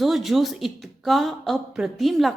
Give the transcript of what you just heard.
जो ज्यूस इतका अप्रतिम लागतो.